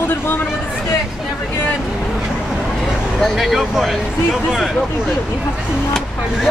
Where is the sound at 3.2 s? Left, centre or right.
Centre.